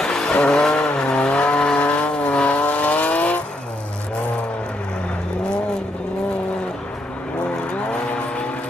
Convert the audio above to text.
(no speech)